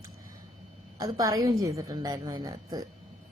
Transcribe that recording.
അത് പറയുകയും ചെയ്തിട്ടുണ്ടായിരുന്നു അതിനകത്ത്.